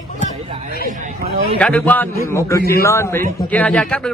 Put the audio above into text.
Cả được bên, một đường chuyền lên bị Kia cắt được.